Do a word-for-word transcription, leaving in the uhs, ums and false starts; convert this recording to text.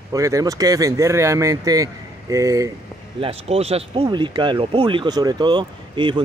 Porque tenemos que defender realmente eh, las cosas públicas, lo público sobre todo, y difundir.